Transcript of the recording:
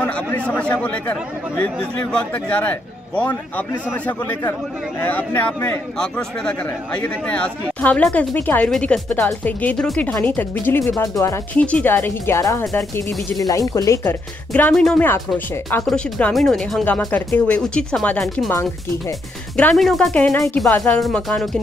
अपनी समस्या को लेकर बिजली विभाग तक जा रहा है, कौन अपनी समस्या को लेकर अपने आप में आक्रोश पैदा कर रहा है। आइए देखते हैं आज की। थावला कस्बे के आयुर्वेदिक अस्पताल से गेदरों की ढाणी तक बिजली विभाग द्वारा खींची जा रही 11,000 केवी बिजली लाइन को लेकर ग्रामीणों में आक्रोश है। आक्रोशित ग्रामीणों ने हंगामा करते हुए उचित समाधान की मांग की है। ग्रामीणों का कहना है कि बाजार और मकानों के